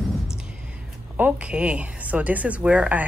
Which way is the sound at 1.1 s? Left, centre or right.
Centre.